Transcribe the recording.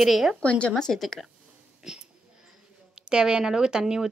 கீரையை கொஞ்சமாக சேர்த்துக்கிறேன். தேவையான அளவுக்கு தண்ணி ஊற்றி.